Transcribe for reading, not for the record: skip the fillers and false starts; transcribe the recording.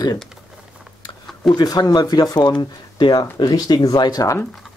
Gut, wir fangen mal wieder von der richtigen Seite an.